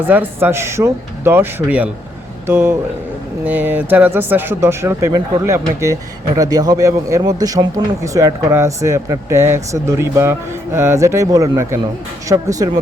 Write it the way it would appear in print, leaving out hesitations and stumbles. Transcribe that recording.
4410 Real. তো 4410 Real payment করলে আপনাকে এটা দেওয়া হবে এবং এর মধ্যে সম্পূর্ণ কিছু অ্যাড করা আছে, আপনার ট্যাক্স, দড়ি বা যেটাই বলেন না কেন, সব কিছুর মধ্যে।